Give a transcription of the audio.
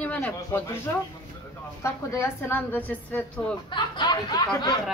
Je mene podržao, tako da ja se nadam da će sve to biti kako treba.